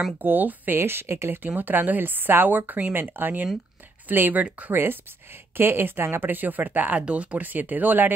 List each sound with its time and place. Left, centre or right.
0.2 s speech: right
1.4 s speech: right